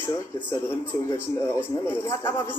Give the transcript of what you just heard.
Jetzt da drin zu irgendwelchen Auseinandersetzungen. Die hat aber, wissen